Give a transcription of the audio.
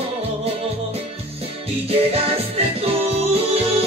Y llegaste tú.